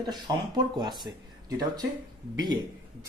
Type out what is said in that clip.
একটা সম্পর্ক আছে, যেটা হচ্ছে বিয়ে।